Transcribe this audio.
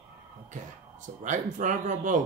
Okay, so right in front of our bow.